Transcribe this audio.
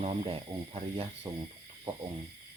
น้อมแด่องค์พระอริยสงฆ์ทุกๆพระองค์